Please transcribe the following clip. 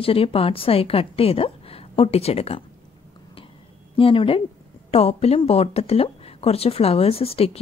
ചെറിയ പാർട്സായി കട്ട് ചെയ്ത് ഒട്ടിച്ചെടുക്കാം. ഞാനിവിടെ ടോപ്പിലും ബോട്ടത്തിലും കുറച്ച് ഫ്ലവേഴ്സ് സ്റ്റിക്ക്.